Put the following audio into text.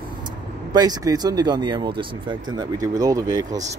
Basically, it's undergone the Emerald disinfectant that we do with all the vehicles.